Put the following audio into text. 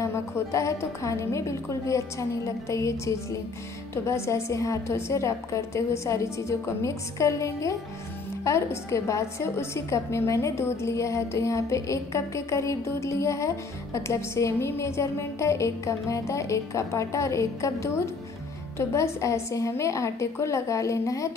नमक होता है तो खाने में बिल्कुल भी अच्छा नहीं लगता ये चिजलिंग। तो बस ऐसे हाथों से रब करते हुए सारी चीज़ों को मिक्स कर लेंगे। और उसके बाद से उसी कप में मैंने दूध लिया है, तो यहाँ पे 1 कप के करीब दूध लिया है, मतलब सेम ही मेजरमेंट है। 1 कप मैदा, 1 कप आटा और 1 कप दूध। तो बस ऐसे हमें आटे को लगा लेना है।